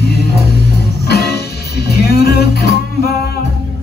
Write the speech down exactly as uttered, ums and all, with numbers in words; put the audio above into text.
Years for you to come back.